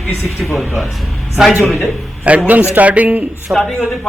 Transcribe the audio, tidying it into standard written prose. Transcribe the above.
60 পর্যন্ত আছে, সাইজ অনুযায়ী। একদম স্টার্টিং। স্টার্টিং হচ্ছে।